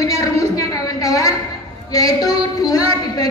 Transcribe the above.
Punya rumusnya kawan-kawan, yaitu 2 dibagi.